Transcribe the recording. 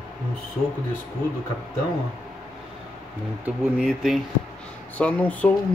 Um soco de escudo, capitão, ó. Muito bonito, hein? Só não sou